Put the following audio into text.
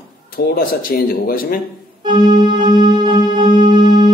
थोड़ा सा चेंज होगा इसमें।